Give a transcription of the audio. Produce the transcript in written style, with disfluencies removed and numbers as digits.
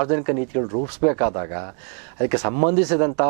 ಸಾರ್ವಜನಿಕ ನೀತಿಗಳು ರೂಪಿಸಬೇಕಾದಾಗ ಅದಕ್ಕೆ ಸಂಬಂಧಿಸಿದಂಥ.